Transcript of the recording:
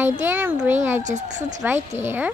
I didn't bring, I just put right there.